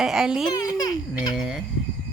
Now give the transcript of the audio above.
ไอริน แหน.